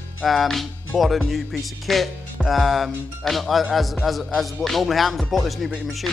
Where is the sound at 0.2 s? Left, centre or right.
Centre.